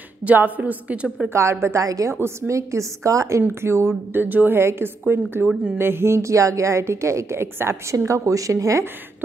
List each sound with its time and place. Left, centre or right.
0.2 s speech: right
1.0 s a woman's voice: centre
1.3 s a woman's voice: right
2.1 s a woman's voice: right
3.4 s a woman's voice: right
7.9 s a woman's voice: right